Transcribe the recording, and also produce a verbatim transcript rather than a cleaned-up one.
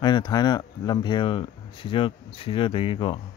ꯑꯩꯅ ꯊꯥꯏꯅ ꯂꯝꯐꯦꯜ ꯁꯤꯖ ꯁꯤꯖꯗꯒꯤꯀꯣ꯫